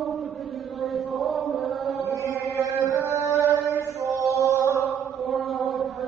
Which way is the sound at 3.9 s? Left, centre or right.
Right.